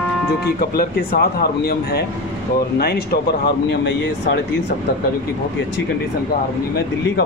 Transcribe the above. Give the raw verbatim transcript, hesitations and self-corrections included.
जो कि कपलर के साथ हारमोनियम है और nine stopper harmonium है ये, साढ़े तीन सत्तर का, जो कि बहुत ही अच्छी कंडीशन का हारमोनियम है, दिल्ली का।